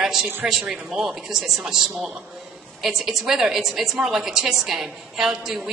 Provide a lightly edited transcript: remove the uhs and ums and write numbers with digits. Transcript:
Actually pressure even more because they're so much smaller. It's more like a chess game. How do we